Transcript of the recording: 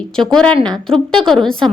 चकोरांना तृप्त करून.